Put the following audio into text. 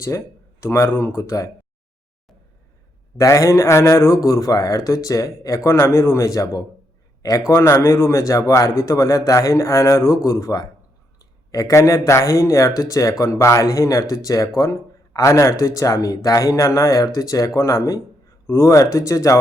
হচ্ছে তোমার রুম কোথায়? দাহিন আনা রু গুরফা অর্থ হচ্ছে এখন আমি রুমে যাব। এখন আমি রুমে যাব আরবিতে বলে দাহিন আনা রু গুরফা। এখানে দাহিন অর্থ হচ্ছে এখন, বা আলহিন অর্থ হচ্ছে এখন, আনা অর্থ হচ্ছে আমি, দাহিন আনা অর্থ হচ্ছে এখন আমি, রু অর্থ হচ্ছে যাওয়া।